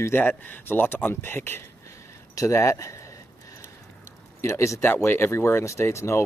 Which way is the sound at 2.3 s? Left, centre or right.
Left.